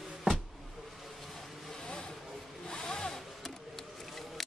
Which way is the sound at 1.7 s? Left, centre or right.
Left.